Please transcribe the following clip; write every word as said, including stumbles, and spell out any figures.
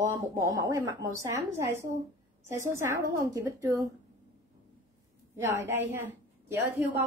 Một bộ mẫu em mặc màu xám size số size số sáu đúng không chị Bích Trương? Rồi đây ha. Chị ơi thiêu bông.